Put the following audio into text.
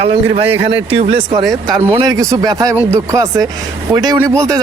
আলমগীর ভাই এখানে টিউবলেস করে, তার মনের কিছু ব্যথা এবং দুঃখ আছে, ওইটাই উনি বলতে।